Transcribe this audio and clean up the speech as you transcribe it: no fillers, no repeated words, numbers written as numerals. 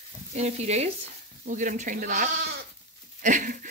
In a few days, we'll get them trained to that.